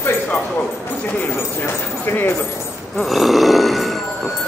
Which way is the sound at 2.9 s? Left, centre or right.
Centre.